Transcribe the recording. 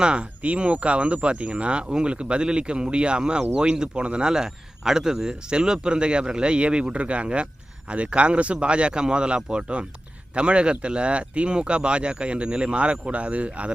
ஆனால் திமுக வந்து பார்த்திங்கன்னா உங்களுக்கு பதிலளிக்க முடியாமல் ஓய்ந்து போனதுனால அடுத்தது செல்வ பெருந்தகை அவர்களை ஏவி விட்டுருக்காங்க. அது காங்கிரஸ் பாஜக மோதலாக போட்டோம், தமிழகத்தில் திமுக பாஜக என்ற நிலை மாறக்கூடாது.